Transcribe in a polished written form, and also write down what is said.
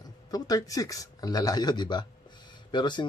To 36. Ang lalayo, di ba? Pero